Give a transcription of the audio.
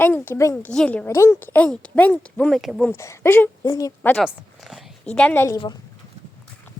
Еньки, беньки, ели вареньки, еньки, беньки, бумики, бум. Вийшов візьмі матрос. Йдемо наліво.